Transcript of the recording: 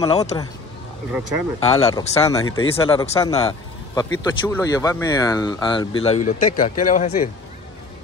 La otra? Roxana. Ah, la Roxana. Si te dice la Roxana, papito chulo, llévame a la biblioteca, ¿qué le vas a decir?